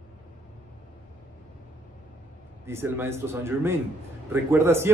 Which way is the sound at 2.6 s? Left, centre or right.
Centre.